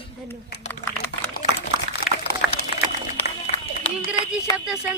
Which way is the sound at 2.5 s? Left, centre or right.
Left.